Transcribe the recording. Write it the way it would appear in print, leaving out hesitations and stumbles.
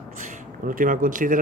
Un'ultima considerazione.